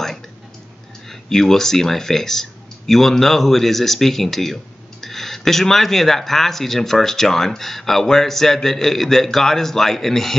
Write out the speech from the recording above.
Light. You will see my face. You will know who it is that's speaking to you. This reminds me of that passage in 1 John where it said that God is light and